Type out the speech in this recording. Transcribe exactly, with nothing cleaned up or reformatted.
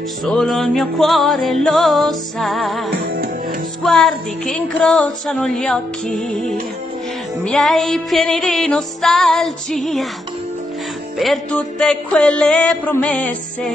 Solo il mio cuore lo sa. Sguardi che incrociano gli occhi miei pieni di nostalgia per tutte quelle promesse.